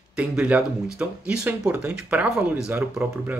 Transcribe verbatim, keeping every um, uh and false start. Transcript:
Tem brilhado muito. Então, isso é importante para valorizar o próprio Brasil.